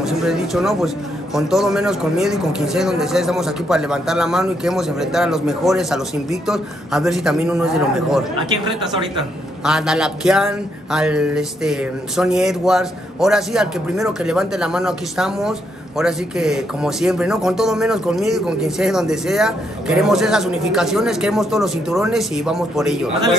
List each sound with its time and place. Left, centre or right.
0.0 s a man's voice: centre
9.6 s a man's voice: centre